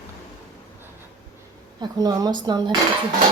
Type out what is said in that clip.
এখনও আমার স্নান ধান কিছু।